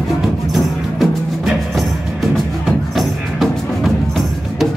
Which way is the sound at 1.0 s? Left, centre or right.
Centre.